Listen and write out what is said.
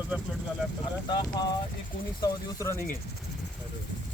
Plot झाला आता? आता हा 19वा दिवस रनिंग आहे.